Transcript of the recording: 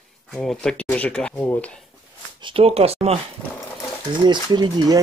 Вот такие ежика. Вот. Что касаемо здесь впереди, я